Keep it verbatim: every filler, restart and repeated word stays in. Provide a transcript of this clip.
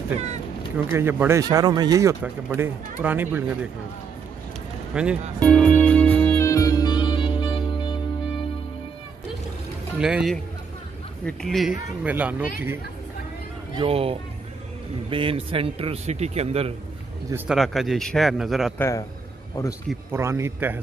क्योंकि ये बड़े शहरों में यही होता है कि बड़े पुरानी बिल्डिंगें देखना। हाँ जी, ले ये इटली मिलानो की जो main centre city के अंदर जिस तरह का ये शहर नज़र आता है और उसकी पुरानी तहज़ीब।